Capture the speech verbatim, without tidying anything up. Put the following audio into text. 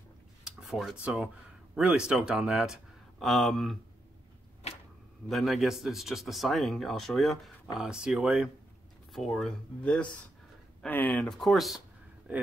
for it. So really stoked on that. Um, then I guess it's just the signing. I'll show you. Uh, C O A for this. And of course,